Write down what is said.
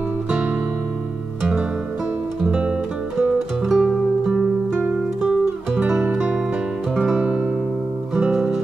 (no speech)